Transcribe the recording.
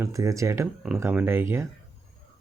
തീർച്ചയായിട്ടും ഒന്ന് കമൻറ്റ് അയയ്ക്കുക.